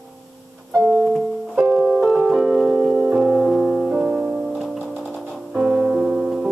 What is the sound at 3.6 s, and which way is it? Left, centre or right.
Music, centre.